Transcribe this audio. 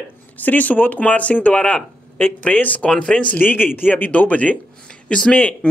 श्री सुबोध कुमार सिंह द्वारा एक press conference ली गई थी अभी 2 बजे। इसमें।